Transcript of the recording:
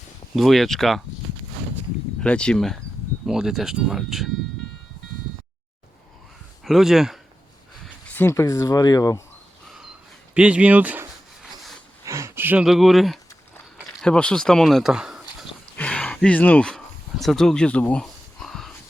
Dwójeczka. Lecimy. Młody też tu walczy. Ludzie, Simplex zwariował. 5 minut. Przyszedłem do góry. Chyba szósta moneta. I znów. Co tu? Gdzie to było?